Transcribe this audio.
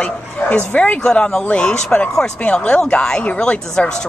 He's very good on the leash, but of course, being a little guy, he really deserves to